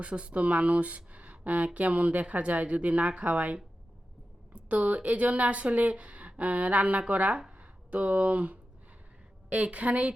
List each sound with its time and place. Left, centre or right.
0.0 s speech: right